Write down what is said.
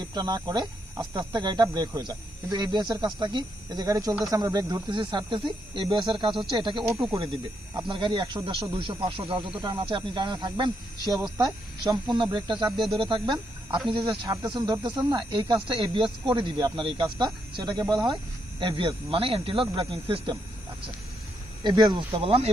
স্লিপটা না করে আস্তে আস্তে গাড়িটা ব্রেক হয়ে যায়। কিন্তু এবিএস এর কাজটা কি, এই যে গাড়ি চলতেছে, আমরা ব্রেক ধরতেছি, ছাড়তেছি, এবিএস এর কাজ হচ্ছে এটাকে অটো করে দিবে। আপনার গাড়ি 100, 150, 200, 500 যার যত টার্ন আছে আপনি টার্নে থাকবেন, সে অবস্থায় সম্পূর্ণ ব্রেকটা চাপ দিয়ে ধরে থাকবেন। আপনি যে ছাড়তেছেন ধরতেছেন না, এই কাজটা এবিএস করে দিবে আপনার এই কাজটা, সেটাকে বলা হয় এবিএস, মানে anti-lock braking system. আচ্ছা, এবিএস বুঝতে পারলাম।